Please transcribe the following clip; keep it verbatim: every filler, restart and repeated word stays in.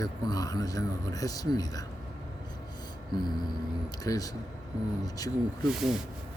겠구나 하는 생각을 했습니다. 음, 그래서 어, 지금 그리고.